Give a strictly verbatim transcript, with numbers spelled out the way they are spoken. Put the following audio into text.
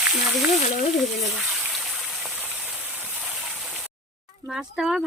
মাছগুলো ভালোভাবে ভেজে নেবো। মাছটা আমার।